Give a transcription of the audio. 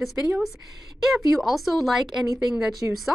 Videos. If you also like anything that you saw,